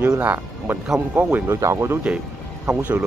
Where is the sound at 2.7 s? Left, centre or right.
Right.